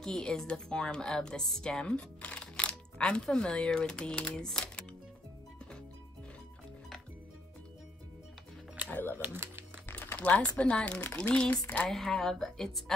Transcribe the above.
Is the form of the stem. I'm familiar with these. I love them. Last but not least, I have It's